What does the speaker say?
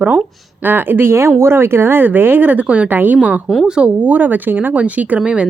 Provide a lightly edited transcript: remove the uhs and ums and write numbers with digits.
அப்புறம் இது ஏன் ஊற வைக்கிறதுனா இது வேகிறதுக்கு கொஞ்சம் டைம் ஆகும். ஸோ ஊற வச்சிங்கன்னா கொஞ்சம் சீக்கிரமே.